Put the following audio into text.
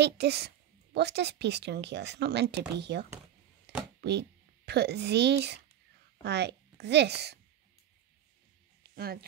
Take this. What's this piece doing here? It's not meant to be here. We put these like this.